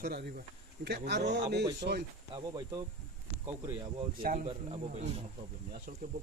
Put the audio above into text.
River. Hingkhe aro ni soil. Abo bai to kau kroi, abo je river, abo bai no problem ya. Asol khe bo.